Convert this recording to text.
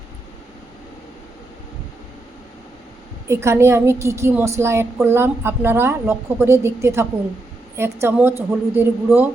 এখানে আমি কি কি মশলা অ্যাড করলাম আপনারা লক্ষ্য করে দেখতে থাকুন। 1 চামচ হলুদের গুঁড়ো।